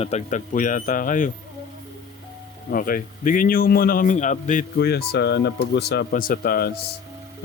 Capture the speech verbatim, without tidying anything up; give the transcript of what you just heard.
Natagtag po yata kayo. Okay. Bigyan niyo muna kaming update, kuya, sa napag-usapan sa taas.